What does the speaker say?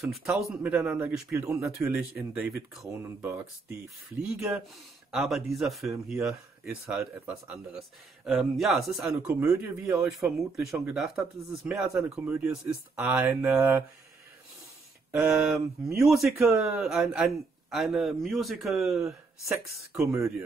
5000 miteinander gespielt und natürlich in David Cronenbergs Die Fliege. Aber dieser Film hier ist halt etwas anderes. Ja, es ist eine Komödie, wie ihr euch vermutlich schon gedacht habt. Es ist mehr als eine Komödie, es ist eine Musical-Sex-Komödie.